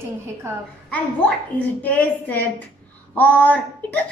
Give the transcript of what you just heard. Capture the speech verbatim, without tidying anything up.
Hiccup. And what irritates it, or it is.